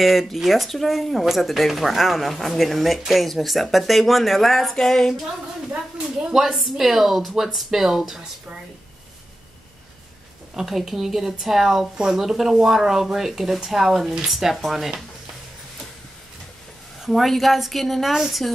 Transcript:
Yesterday, or was that the day before? I don't know. I'm getting the games mixed up. But they won their last game. What spilled? What spilled? My Sprite. Okay, can you get a towel? Pour a little bit of water over it. Get a towel and then step on it. Why are you guys getting an attitude?